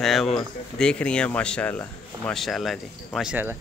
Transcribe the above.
है वो देख रही हैं। माशाअल्लाह माशाअल्लाह जी माशाअल्लाह।